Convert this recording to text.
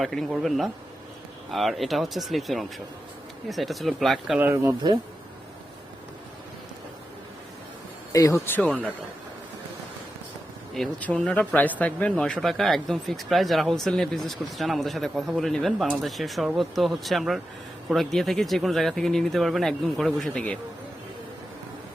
Marketing করবেন না। আর এটা হচ্ছে স্লিভসের অংশ, ঠিক আছে? এটা ছিল ব্ল্যাক কালারের মধ্যে। এই হচ্ছে ওড়নাটা, এই হচ্ছে ওড়নাটা। প্রাইস থাকবে 900 টাকা, একদম ফিক্সড প্রাইস। যারা হোলসেল নিয়ে বিজনেস করতে চান আমাদের সাথে কথা বলে নেবেন। বাংলাদেশের সর্বত্র হচ্ছে আমরা প্রোডাক্ট দিয়ে থাকি, যে কোনো জায়গা থেকে নিয়ে নিতে পারবেন একদম ঘরে বসে থেকে।